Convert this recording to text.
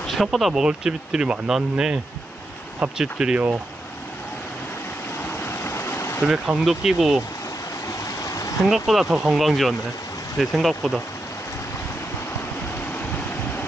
생각보다 먹을 집들이 많았네. 밥집들이요. 그다음에 강도 끼고 생각보다 더 관광지였네. 내 생각보다.